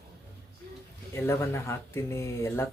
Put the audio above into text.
ಎಲ್ಲವನ್ನು ಹಾಕ್ತೀನಿ ಎಲ್ಲ.